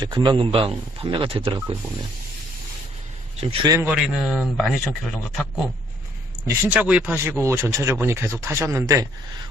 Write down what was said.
금방금방 판매가 되더라고요, 보면. 지금 주행거리는 12,000km 정도 탔고, 이제 신차 구입하시고 전차주분이 계속 타셨는데